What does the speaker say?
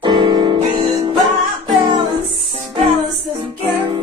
Goodbye, balance, balance doesn't care.